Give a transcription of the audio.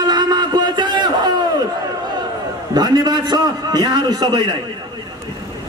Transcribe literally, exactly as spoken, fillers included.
लामाको जय होस्। धन्यवाद छ यहाँहरू सबैलाई।